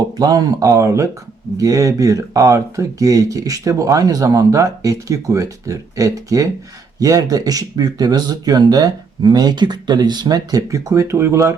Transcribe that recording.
Toplam ağırlık G1 artı G2. İşte bu aynı zamanda etki kuvvetidir. Etki. Yerde eşit büyüklükte ve zıt yönde M2 kütleli cisme tepki kuvveti uygular.